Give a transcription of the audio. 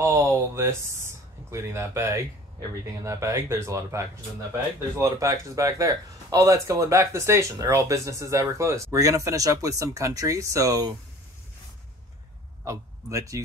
All this, including that bag, everything in that bag. There's a lot of packages in that bag. There's a lot of packages back there. All that's going back to the station. They're all businesses that were closed. We're gonna finish up with some country, so I'll let you